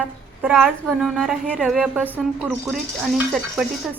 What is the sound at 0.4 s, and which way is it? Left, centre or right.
A woman's voice, centre.